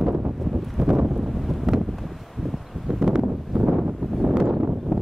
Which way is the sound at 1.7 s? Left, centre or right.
Centre.